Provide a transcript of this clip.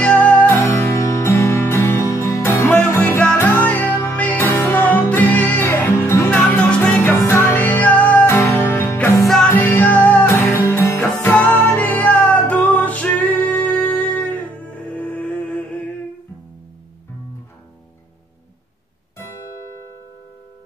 Мы выгораем изнутри, нам нужны касания, касания, касания души.